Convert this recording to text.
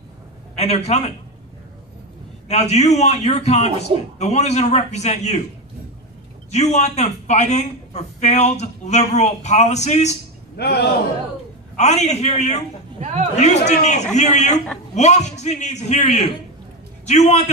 And they're coming. Now, do you want your congressman, the one who's going to represent you, do you want them fighting for failed liberal policies? No. I need to hear you. No. Houston needs to hear you. Washington needs to hear you. Do you want them